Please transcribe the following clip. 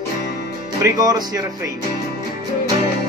Pre-chorus ya refrain.